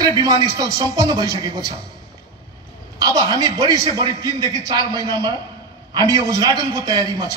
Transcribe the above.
विमानस्थल सम्पन्न भइसकेको छ। अब हामी बढी से बढी 3 देखि 4 महिनामा हामी यो उद्घाटनको तयारीमा छौँ।